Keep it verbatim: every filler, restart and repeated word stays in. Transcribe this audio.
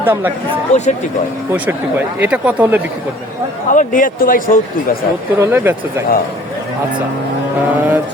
দাম লাগতেছে? পঁয়ষট্টি কয়। পঁয়ষট্টি কয়। এটা কত হলে বিক্রি করবেন? আবার ডিয়ার তো ভাই সত্তর বেচা। সত্তর হলে বেচা যায়। হ্যাঁ। আচ্ছা, আহ,